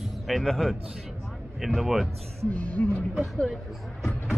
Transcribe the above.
In the hoods. In the woods. The hoods.